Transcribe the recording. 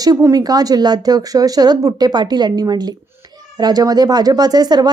अशी भूमिका जिल्हाध्यक्ष शरद बुट्टे पाटील यांनी मांडली. राज्यामध्ये भाजपाचे सर्वात